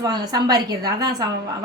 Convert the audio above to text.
சம்பாதிக்கிறது, அதான்.